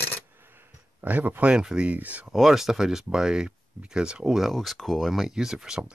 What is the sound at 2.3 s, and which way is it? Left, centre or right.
Speech, centre.